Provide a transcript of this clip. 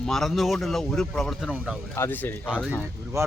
മറന്നുകൊണ്ടുള്ള ഒരു പ്രവർത്തനം ഉണ്ടാവില്ല. അത് ശരി. അതിന് ഒരുപാട്.